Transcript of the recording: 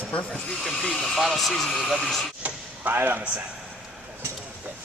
Perfect. We compete in the final season of the WC. Quiet on the set.